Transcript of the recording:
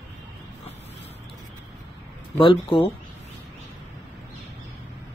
Bulb को।